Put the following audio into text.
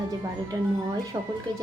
বাজে 12টা 9। সকলকে।